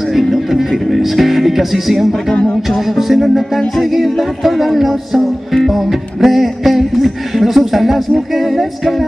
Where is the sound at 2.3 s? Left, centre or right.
Left.